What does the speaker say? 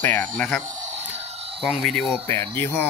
8 นะครับ กล้องวิดีโอ 8 ยี่ห้อ